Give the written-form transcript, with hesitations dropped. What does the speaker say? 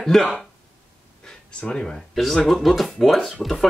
No. So anyway, it's just like, what the fuck?